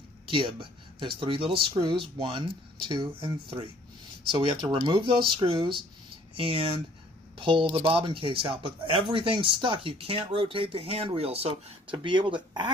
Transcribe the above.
Gib. There's three little screws, 1, 2, and 3. So we have to remove those screws and pull the bobbin case out. But everything's stuck. You can't rotate the hand wheel. So to be able to